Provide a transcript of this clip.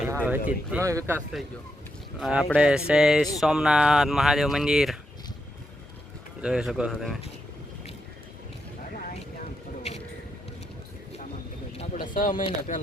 હતી જ તે. ઘણો વિકાસ થઈ ગયો. આપણે છે સોમનાથ મહાદેવ મંદિર, જોઈ શકો છો તમે. આપણે 6 મહિના પહેલા.